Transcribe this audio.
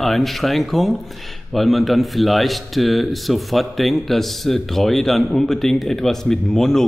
Einschränkung, weil man dann vielleicht sofort denkt, dass Treue dann unbedingt etwas mit